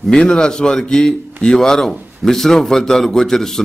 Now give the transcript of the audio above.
మీనరాశి వారికి ఈ వారం మిశ్రమ ఫలితాలు గోచరిస్తున్నాయి.